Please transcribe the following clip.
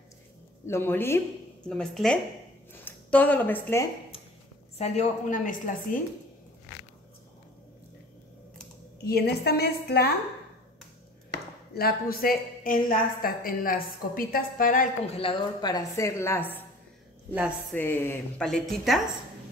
Lo molí, lo mezclé, todo lo mezclé. Salió una mezcla así. Y en esta mezcla la puse en las copitas para el congelador para hacer las paletitas.